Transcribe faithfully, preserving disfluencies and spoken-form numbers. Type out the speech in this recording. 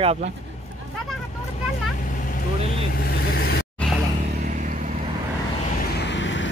का आपला? दादा, हा तोडून द्याल ना? तोडेल नाही.